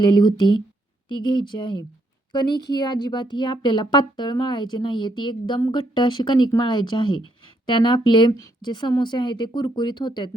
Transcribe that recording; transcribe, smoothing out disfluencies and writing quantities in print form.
होती ती घ्यायची आहे. कणिक ही अजिबात ही आपल्याला पातळ मळायची नाही आहे, ती एकदम घट्ट अशी कणिक मळायची आहे. त्यानं आपले जे समोसे आहे ते कुरकुरीत होत आहेत.